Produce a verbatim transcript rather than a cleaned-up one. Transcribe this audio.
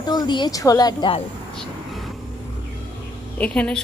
পটল দিয়ে ছোলার ডাল। এখানে।